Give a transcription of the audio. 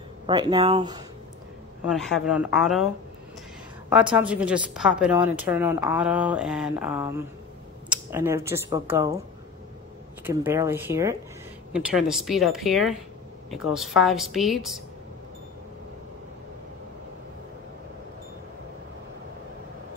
Right now, I want to have it on auto. A lot of times you can just pop it on and turn it on auto, and it just will go. You can barely hear it. You can turn the speed up here. It goes 5 speeds.